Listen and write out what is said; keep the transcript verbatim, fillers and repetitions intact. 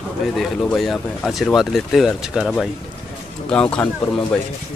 ये देख लो भाई, यहाँ पे आशीर्वाद लेते हुए अर्च करा भाई गांव खानपुर में भाई।